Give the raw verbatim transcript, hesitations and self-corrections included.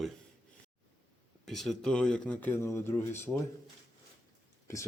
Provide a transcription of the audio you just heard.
Після того, як накинули другий слой, після